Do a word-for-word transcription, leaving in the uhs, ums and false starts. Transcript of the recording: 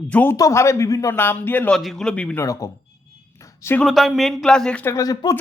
যৌথভাবে বিভিন্ন নাম দিয়ে লজিকগুলো বিভিন্ন রকম। সেগুলো তো আমি main class, extra ক্লাসে প্রচুর।